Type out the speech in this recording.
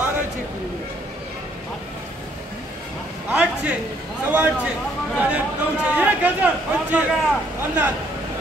1200, 800, 825, 850, 900, 1000, 25, 50.